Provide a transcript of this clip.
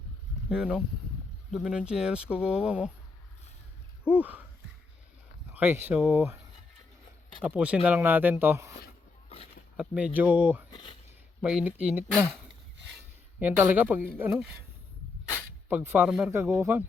Yun oh. Dumi ng tsinelas ko, GoFam, oh. Whew. Okay, so tapusin na lang natin to. At medyo mainit-init na. Yan talaga pag ano, pag farmer ka, GoFam.